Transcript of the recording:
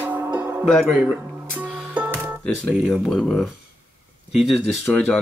Black Raven. This nigga YoungBoy, bro. He just destroyed y'all.